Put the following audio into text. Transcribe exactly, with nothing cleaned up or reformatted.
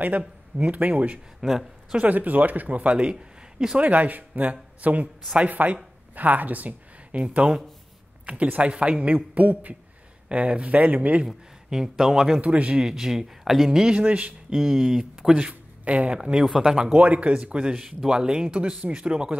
Ainda muito bem hoje, né? São histórias episódicas, como eu falei, e são legais, né? São sci-fi hard, assim. Então, aquele sci-fi meio pulp, é, velho mesmo. Então, aventuras de, de alienígenas e coisas é, meio fantasmagóricas e coisas do além, tudo isso se mistura, é uma coisa.